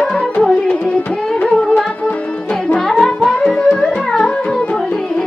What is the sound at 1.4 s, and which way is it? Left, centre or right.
Music, centre.